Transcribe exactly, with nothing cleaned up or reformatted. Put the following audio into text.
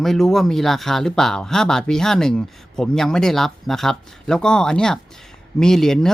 ไม่รู้ว่ามีราคาหรือเปล่า ห้า บาทปี ห้าสิบเอ็ด ผมยังไม่ได้รับนะครับ แล้วก็อันเนี้ย มีเหรียญเนื้อ